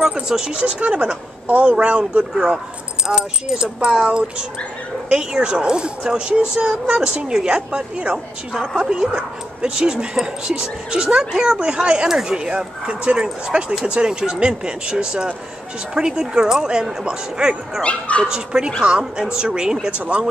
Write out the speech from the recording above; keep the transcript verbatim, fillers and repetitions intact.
Broken, so she's just kind of an all-round good girl. Uh, she is about eight years old, so she's uh, not a senior yet, but you know, she's not a puppy either. But she's she's she's not terribly high energy, uh, considering, especially considering she's a min pinch. She's uh, she's a pretty good girl, and well, she's a very good girl, but she's pretty calm and serene, gets along with.